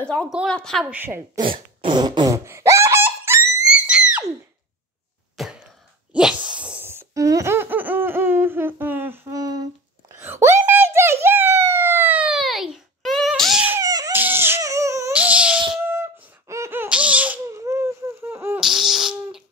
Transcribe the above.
I got a parachute. That is amazing! Yes! We made it! Yay!